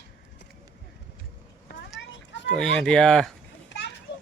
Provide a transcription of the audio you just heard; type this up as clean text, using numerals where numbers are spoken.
તો અહીંયાથી આ.